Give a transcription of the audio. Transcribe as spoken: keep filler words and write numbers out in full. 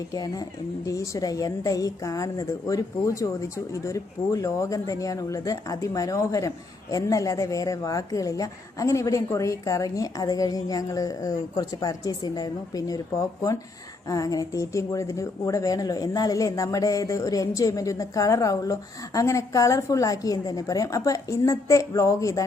ാണ്. എന്റെ ഈശ്വര, എന്താ ഈ കാണുന്നത്? ഒരു പൂ ചോദിച്ചു. ഇതൊരു പൂ ലോകം തന്നെയാണ് ഉള്ളത്. അതിമനോഹരം എന്നല്ലാതെ വേറെ വാക്കുകളില്ല. അങ്ങനെ ഇവിടെയും കുറേ കറങ്ങി. അത് കഴിഞ്ഞ് ഞങ്ങൾ കുറച്ച് പർച്ചേസ് ഉണ്ടായിരുന്നു. പിന്നെ ഒരു പോപ്കോൺ, അങ്ങനെ തീറ്റയും കൂടെ ഇതിന്റെ കൂടെ വേണമല്ലോ, എന്നാലല്ലേ നമ്മുടെ ഇത് ഒരു എൻജോയ്മെൻറ്റ് ഒന്ന് കളറാവുള്ളൂ. അങ്ങനെ കളർഫുൾ ആക്കി എന്ന് തന്നെ പറയാം. അപ്പോൾ ഇന്നത്തെ വ്ളോഗ് ഇതാണ്.